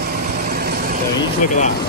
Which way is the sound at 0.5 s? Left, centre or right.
Right.